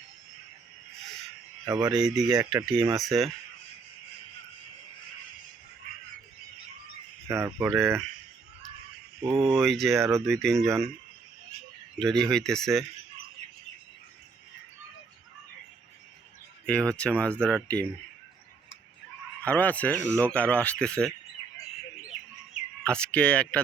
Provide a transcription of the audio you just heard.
আবার এইদিকে একটা টিম আছে। তারপরে ওই যে আরো দুই তিনজন রেডি হইতেছে। এই হচ্ছে মাছ ধরার টিম। আরও আছে লোক, আরও আসতেছে। আজকে একটা।